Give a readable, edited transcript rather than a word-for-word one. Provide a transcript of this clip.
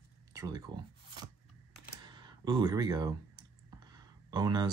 It's really cool. Ooh, here we go. Ona's